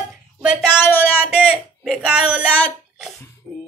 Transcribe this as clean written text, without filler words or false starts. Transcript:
बेकार औलाद है, बेकार औलाद।